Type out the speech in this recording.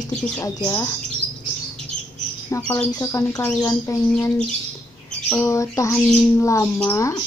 Tipis aja. Nah, kalau misalkan kalian pengen tahan lama.